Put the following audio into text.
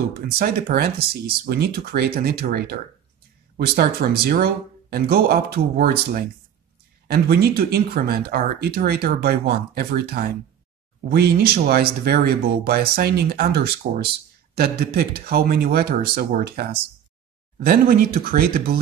Loop, inside the parentheses, we need to create an iterator. We start from 0 and go up to words length. And we need to increment our iterator by 1 every time. We initialize the variable by assigning underscores that depict how many letters a word has. Then we need to create a